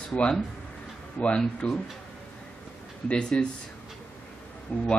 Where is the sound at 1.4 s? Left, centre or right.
Centre.